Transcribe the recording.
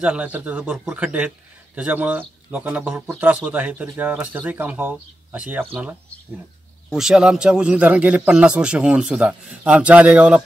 झालं नाही तर त्याचं भरपूर खड्डे आहेत, त्याच्यामुळं लोकांना भरपूर त्रास होत आहे. तरी त्या रस्त्याचंही काम व्हावं अशी आपणाला विनंती. उशाला आमच्या उजनी धरण गेले 50 वर्ष होऊन सुद्धा आमच्या आलेगावला.